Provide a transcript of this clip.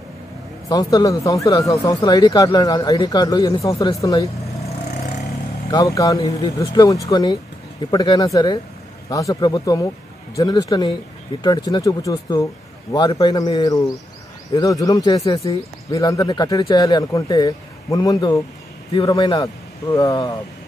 సంస్థల ఐడి కార్డులు ఎన్ని సంస్థలు ఇస్తున్నాయి? కానీ ఇది దృష్టిలో ఉంచుకొని ఇప్పటికైనా సరే రాష్ట్ర ప్రభుత్వము జర్నలిస్టులని ఇట్లాంటి చిన్న చూపు చూస్తూ వారిపైన మీరు ఏదో జులుం చేసేసి వీళ్ళందరినీ కట్టడి చేయాలి అనుకుంటే మున్ముందు తీవ్రమైన.